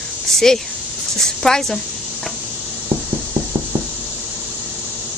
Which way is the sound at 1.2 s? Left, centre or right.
Centre.